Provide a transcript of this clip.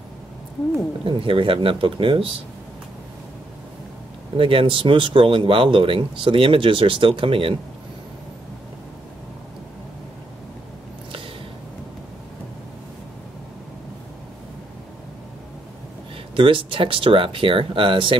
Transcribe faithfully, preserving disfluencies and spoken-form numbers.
Ooh. And here we have Netbook News. And again, smooth scrolling while loading, so the images are still coming in. There is text to wrap here, uh, same.